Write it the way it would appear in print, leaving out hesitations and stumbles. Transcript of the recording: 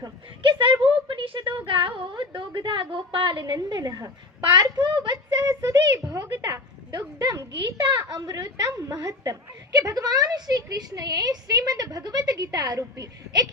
કે સર્વોપનિષદો ગાવો દોગ્ધા ગોપાલ નંદનઃ પાર્થો વત્સઃ સુધી ભોગતા દુગ્ધમ ગીતા અમૃતમ મહત્તમ. કે ભગવાન શ્રી કૃષ્ણએ શ્રીમદ ભગવત ગીતા રૂપી એક